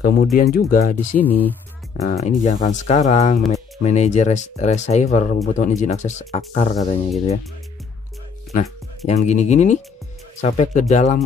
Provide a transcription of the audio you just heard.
Kemudian juga di sini, nah ini jangan sekarang manajer receiver membutuhkan izin akses akar katanya gitu ya. Nah, yang gini-gini nih sampai ke dalam.